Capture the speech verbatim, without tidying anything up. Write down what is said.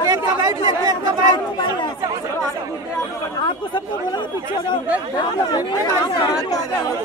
Cake का bite ले, cake का बाइट। आपको सबको बोला पीछे हो जाओ।